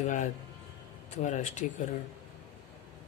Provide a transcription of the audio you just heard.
અથવા રાષ્ટ્રીયકરણ.